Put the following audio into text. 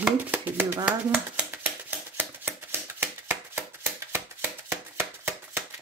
Nick, io vado.